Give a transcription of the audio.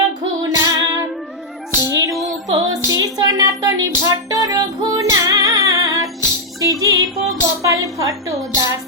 Raghunath. Shrirup Shri Sanatani Bhatt Raghunath, Srijib Gopal Bhatt Das.